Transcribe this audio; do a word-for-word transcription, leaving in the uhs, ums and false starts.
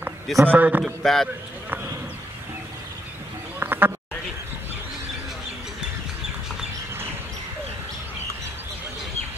Decided to bat.